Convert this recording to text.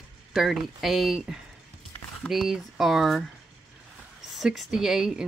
38. These are 68.